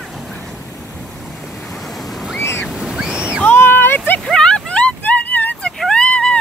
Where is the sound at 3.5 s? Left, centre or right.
Left.